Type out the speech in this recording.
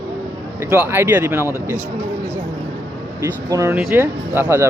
একটু আইডিয়া দিবেন আমাদেরকে। 20-15 নিচে হবে না। 20-15 নিচে রাখা যাবে।